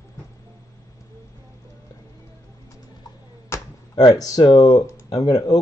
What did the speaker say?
All right, so I'm going to